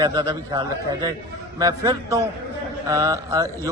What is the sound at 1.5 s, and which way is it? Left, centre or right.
A man's voice, centre.